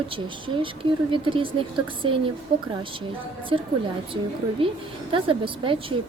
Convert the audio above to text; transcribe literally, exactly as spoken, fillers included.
Очищує шкіру від різних токсинів, покращує циркуляцію крові та забезпечує.